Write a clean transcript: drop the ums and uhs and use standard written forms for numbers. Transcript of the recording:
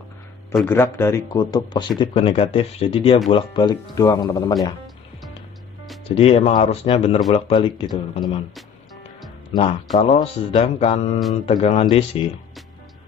bergerak dari kutub positif ke negatif. Jadi dia bolak-balik doang teman-teman ya. Jadi emang harusnya bener bolak-balik gitu teman-teman. Nah, kalau sedangkan tegangan DC